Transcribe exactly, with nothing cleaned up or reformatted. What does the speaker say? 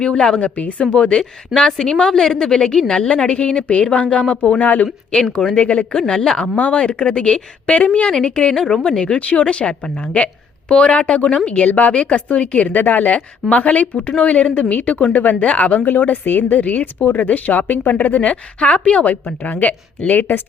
இன்டர்வியூல அவங்க பேசும்போது, நான் சினிமாவில இருந்து விலகி நல்ல நடிகைன்னு பேர் வாங்காம போனாலும் என் குழந்தைகளுக்கு நல்ல அம்மாவா இருக்கிறதையே பெருமையா நினைக்கிறேன்னு ரொம்ப நெகிழ்ச்சியோட ஷேர் பண்ணாங்க. போராட்ட குணம் இயல்பாவே கஸ்தூரிக்கு இருந்ததால மகளை புற்றுநோயிலிருந்து மீட்டு கொண்டு வந்து அவங்களோட சேர்ந்து ரீல்ஸ் போடுறது, ஷாப்பிங் பண்றதுன்னு ஹாப்பியா வைப் பண்றாங்க. லேட்டஸ்ட்.